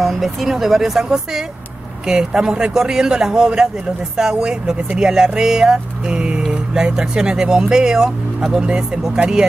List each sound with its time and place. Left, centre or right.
0.0 s speech: centre